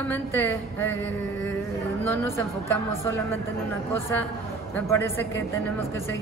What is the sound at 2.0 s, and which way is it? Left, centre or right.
Speech, centre.